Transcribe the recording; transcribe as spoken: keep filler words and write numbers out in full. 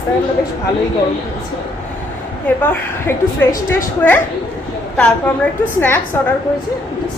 আমরা বেশ ভালোই গরম হয়েছে। এরপর একটু ফ্রেশ ট্রেশ হয়ে তারপর আমরা একটু স্ন্যাক্স অর্ডার করেছি, একটু।